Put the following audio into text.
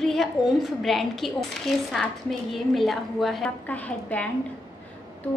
है oomph brand की, उसके साथ में ये मिला हुआ है आपका हेडबैंड। तो।